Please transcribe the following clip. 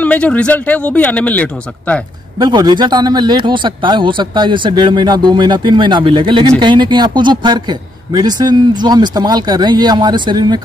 में जो रिजल्ट है वो भी आने में लेट हो सकता है। बिल्कुल, रिजल्ट आने में लेट हो सकता है, हो सकता है जैसे 1.5 महीना, 2 महीना, 3 महीना भी लगे, लेकिन कहीं ना कहीं आपको जो फर्क है, मेडिसिन जो हम इस्तेमाल कर रहे हैं ये हमारे शरीर में।